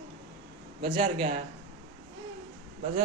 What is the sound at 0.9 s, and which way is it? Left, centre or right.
Speech, right.